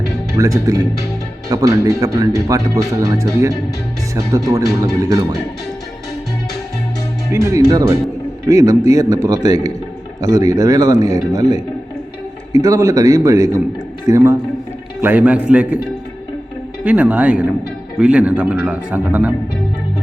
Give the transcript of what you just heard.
വെളിച്ചത്തിൽ കപ്പലണ്ടി കപ്പലണ്ടി പാട്ടുപുസ്തകം എന്ന ചെറിയ ശബ്ദത്തോടെയുള്ള വിളികളുമായി. പിന്നൊരു ഇന്റർവെൽ, വീണ്ടും തിയേറ്ററിന് പുറത്തേക്ക്. അതൊരു ഇടവേള തന്നെയായിരുന്നു അല്ലേ? ഇന്റർവെൽ കഴിയുമ്പോഴേക്കും സിനിമ ക്ലൈമാക്സിലേക്ക്. പിന്നെ നായകനും വില്ലനും തമ്മിലുള്ള സംഘടന.